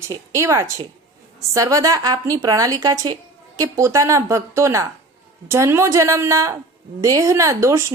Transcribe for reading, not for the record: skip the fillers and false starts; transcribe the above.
છે એવા છે. સર્વદા આપની પ્રણાલિકા છે કે પોતાના ભક્તોના જન્મો જન્મના દેહના દોષ.